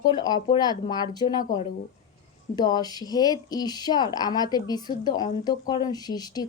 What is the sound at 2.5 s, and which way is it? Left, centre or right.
A woman's voice, centre.